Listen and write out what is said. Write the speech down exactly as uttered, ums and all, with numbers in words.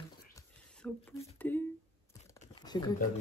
So pretty. Shikoj.